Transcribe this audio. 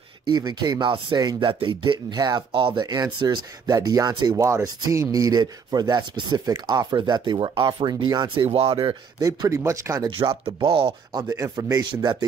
even came out saying that they didn't have all the answers that Deontay Wilder's team needed for that specific offer that they were offering Deontay Wilder. They pretty much kind of dropped the ball on the information that they